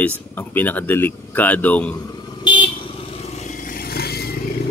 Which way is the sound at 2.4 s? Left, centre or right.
Centre.